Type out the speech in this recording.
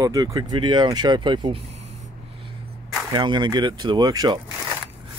I'll do a quick video and show people how I'm going to get it to the workshop.